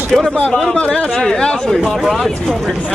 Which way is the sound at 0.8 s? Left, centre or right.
Centre.